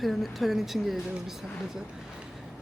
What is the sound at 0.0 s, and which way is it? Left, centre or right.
Speech, centre.